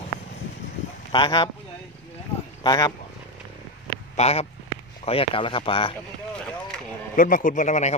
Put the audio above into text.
ป๋าครับ ป๋าครับ ป๋าครับ ขออนุญาตกลับแล้วครับป๋า รถมาขุดเมื่อวันไหนครับ